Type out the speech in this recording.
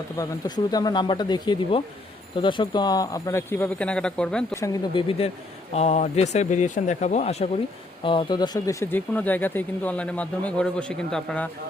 পারবেন। তো শুরুতে আমরা নাম্বারটা দেখিয়ে দিব। তো দর্শক, তো আপনারা কীভাবে কেনাকাটা করবেন, তো কিন্তু বেবিদের ড্রেসের ভেরিয়েশন দেখাবো আশা করি। তো দর্শক, দেশের যে কোনো জায়গা থেকে কিন্তু অনলাইনের মাধ্যমে ঘরে বসে কিন্তু আপনারা